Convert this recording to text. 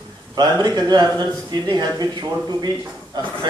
Primary congenital hypothyroidism screening has been shown to be effective.